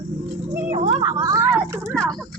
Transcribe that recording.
ও বাবা।